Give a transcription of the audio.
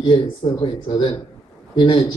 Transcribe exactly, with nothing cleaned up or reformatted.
业社会责任，因为。